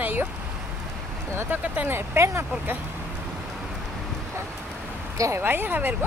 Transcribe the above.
Yo no tengo que tener pena porque que se vaya a vergüenza.